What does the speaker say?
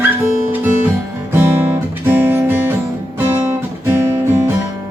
(no speech)